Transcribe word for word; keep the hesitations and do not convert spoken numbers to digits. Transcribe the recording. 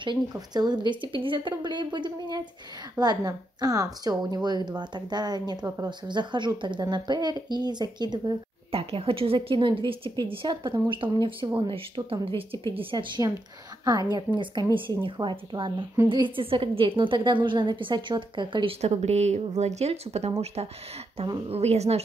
Мошенников целых двести пятьдесят рублей будем менять. Ладно, а, все, у него их два, тогда нет вопросов. Захожу тогда на Payeer и закидываю. Так, я хочу закинуть двести пятьдесят, потому что у меня всего на счету там двести пятьдесят с чем-то. А, нет, мне с комиссией не хватит, ладно, двести сорок девять. Но тогда нужно написать четкое количество рублей владельцу, потому что там я знаю,